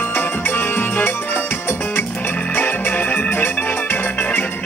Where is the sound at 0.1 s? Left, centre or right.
Left.